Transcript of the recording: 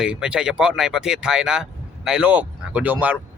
ไม่ใช่เฉพาะในประเทศไทยนะ ในโลกคุณโยมมา